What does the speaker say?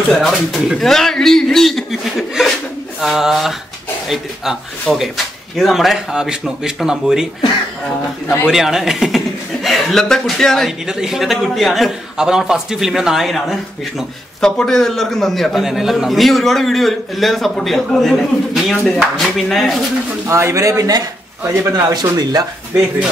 അവിടെ നിൽക്ക്. ഓക്കെ, ഇത് നമ്മുടെ വിഷ്ണു നമ്പൂരിയാണ്. ഇല്ലത്തെ കുട്ടിയാണ്. ഇല്ലത്തെ കുട്ടിയാണ്. അപ്പൊ നമ്മൾ ഫസ്റ്റ് ഫിലിമിലെ നായകനാണ് വിഷ്ണു. സപ്പോർട്ട് ചെയ്ത എല്ലാവർക്കും നന്ദി കേട്ടോ. അതന്നെ, എല്ലാവർക്കും നന്ദി. ഇനി ഒരുപാട് വീഡിയോ വരും, എല്ലാവരും സപ്പോർട്ട് ചെയ്യാം. അതന്നെ. ഇനിയുണ്ട്. ഇനി പിന്നെ ഇവരെ പിന്നെ പരിചയപ്പെടുത്തുന്ന ആവശ്യമൊന്നുമില്ല.